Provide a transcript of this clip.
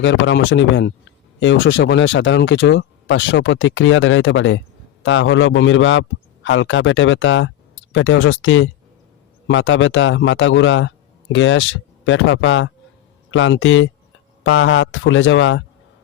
পরামর্শ নেবেন। এই ওষুধ সেবনের সাধারণ কিছু পার্শ্ব প্রতিক্রিয়া দেখাইতে পারে। তা হলো বমির ভাব, হালকা পেটে ব্যথা, পেটে অস্বস্তি, মাথা ব্যথা, মাথা ঘোরা, গ্যাস, পেট ফাঁপা, ক্লান্তি, পা হাত ফুলে যাওয়া।